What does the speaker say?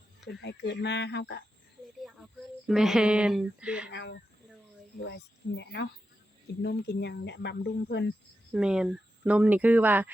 เพิ่นให้เกิดมาเราก็ ได้เลี้ยงเอาเพิ่น แม่น เลี้ยงเอา โดย ด้วยนี่แหละเนาะ กินนมกินหยังเนี่ยบำรุงเพิ่น แม่น นมนี่คือว่า